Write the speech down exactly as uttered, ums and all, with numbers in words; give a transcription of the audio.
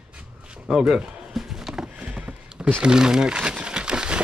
Oh, good. This can be my next.